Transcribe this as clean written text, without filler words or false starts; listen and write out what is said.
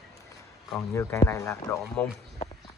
Còn như cây này là độ mung.